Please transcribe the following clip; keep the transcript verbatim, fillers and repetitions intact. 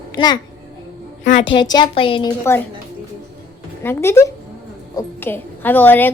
ના, હા, ઠેચા પછી એની ઉપર નાખી દીધી. ઓકે, હવે.